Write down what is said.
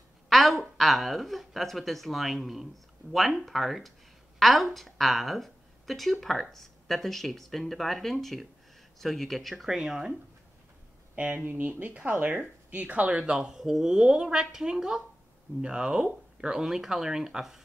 Out of, that's what this line means, one part out of the two parts that the shape's been divided into. So you get your crayon and you neatly color. Do you color the whole rectangle? No, you're only coloring a